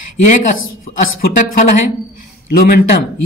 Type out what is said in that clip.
ये एक स्फुटक फल है। लोमेंटम।